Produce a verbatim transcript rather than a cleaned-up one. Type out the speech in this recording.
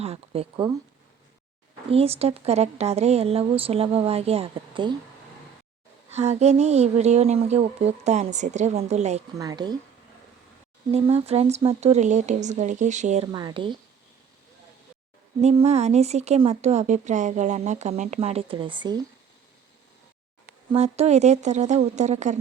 ಹಾಕಬೇಕು. ಈ step correct ಆದರೆ ಎಲ್ಲವೂ ಸುಲಭವಾಗಿ ಆಗುತ್ತೆ. ಹಾಗೆಯೇ ಈ ವಿಡಿಯೋ ನಿಮಗೆ ಉಪಯುಕ್ತ ಅನಿಸಿದರೆ ಒಂದು ಲೈಕ್ ಮಾಡಿ, ನಿಮ್ಮ ಫ್ರೆಂಡ್ಸ್ ಮತ್ತು ರಿಲೇಟಿವ್ಸ್ಗಳಿಗೆ ಶೇರ್ ಮಾಡಿ, ನಿಮ್ಮ ಅನಿಸಿಕೆ ಮತ್ತು ಅಭಿಪ್ರಾಯಗಳನ್ನು ಕಮೆಂಟ್ ಮಾಡಿ ತಿಳಿಸಿ. ಮತ್ತು ಇದೇ ಥರದ ಉತ್ತರ ಕರ್ನಾಟಕ.